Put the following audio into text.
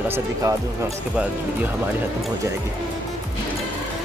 थोड़ा सा दिखा दूंगा, उसके बाद वीडियो हमारी ख़त्म हो जाएगी।